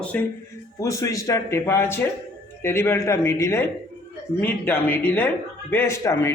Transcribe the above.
অবশ্যই পুশ সুইচটা টেপা আছে, টেরিবেলটা মিডিলে, মিডটা মিডিলে, বেসটা।